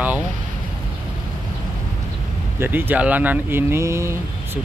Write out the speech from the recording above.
Jadi jalanan ini sudah